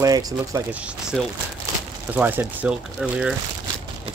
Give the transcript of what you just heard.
It looks like it's silk. That's why I said silk earlier.